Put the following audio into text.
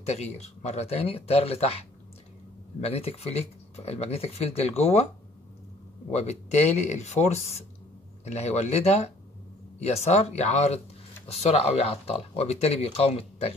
التغيير. مرة تاني، التيار اللي تحت، ال magnetic field اللي جوه، وبالتالي ال force اللي هيولدها يسار يعارض السرعة أو يعطلها، وبالتالي بيقاوم التغيير.